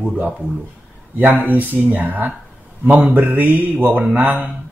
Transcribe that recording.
Yang isinya memberi wewenang.